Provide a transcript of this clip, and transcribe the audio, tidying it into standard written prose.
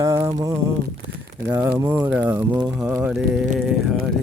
Ram Ram Ram Hare Hare.